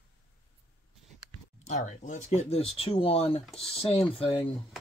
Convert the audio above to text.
All right, let's get this 2 on, same thing.